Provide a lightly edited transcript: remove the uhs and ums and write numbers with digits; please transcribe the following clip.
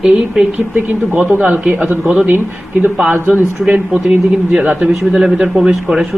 এই প্রেক্ষিতে কিন্তু গতকালকে অর্থাৎ গতদিন কিন্তু 5 জন স্টুডেন্ট প্রতিনিধি কিন্তু জাতীয় বিশ্ববিদ্যালয়ের ভিতর প্রবেশ করে।